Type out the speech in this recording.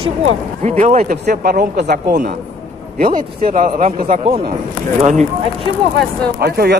Чего? Вы делаете все по рамкам закона. Делаете все рамки закона. Я не... От чего вас? А что, я